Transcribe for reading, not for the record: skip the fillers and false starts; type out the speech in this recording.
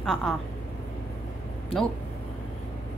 Uh-uh. Nope.